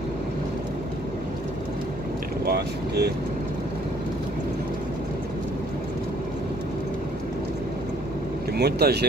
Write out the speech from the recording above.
Eu acho que muita gente.